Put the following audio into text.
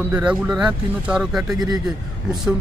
बंदे रेगुलर हैं तीनों चारों कैटेगरी के, उससे।